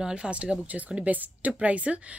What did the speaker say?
వాళ్ళు ఫాస్ట్గా బుక్ చేసుకోండి. Best price.